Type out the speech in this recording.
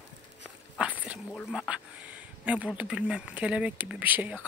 Aferin oğluma. Ne buldu bilmem. Kelebek gibi bir şey yakaladı.